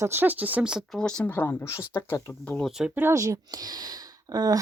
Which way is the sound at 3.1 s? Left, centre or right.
Right.